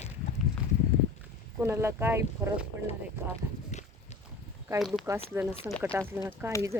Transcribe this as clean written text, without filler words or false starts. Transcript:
कोणाला काय फरक पडणार आहे का? काही दुःख असलं ना, संकट असलं ना, काही.